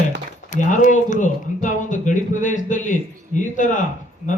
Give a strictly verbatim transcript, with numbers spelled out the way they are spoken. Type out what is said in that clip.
ಯಾರೋ ಒಬ್ರು ಅಂತ ಒಂದು ಗಡಿ ಪ್ರದೇಶದಲ್ಲಿ ಈ ತರ.